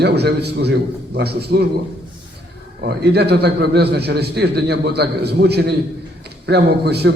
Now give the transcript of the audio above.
Я вже відслужив вашу службу. І де-то так приблизно через тиждень я був так змучений, прямо в костюмі.